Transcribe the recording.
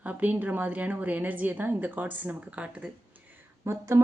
அப்படின்ற மாதிரியான ஒரு எனர்ஜியை தான் இந்த கார்ட்ஸ் நமக்கு காட்டுது. மொத்தமாக.